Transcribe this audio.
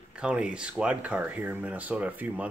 County squad car here in Minnesota a few months.